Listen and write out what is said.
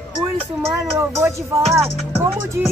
Por isso, mano, eu vou te falar, como diria.